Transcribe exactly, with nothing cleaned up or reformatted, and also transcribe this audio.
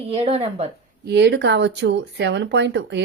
ఏడో నెంబర్ ఏడు కావచ్చు, సెవెన్ పాయింట్.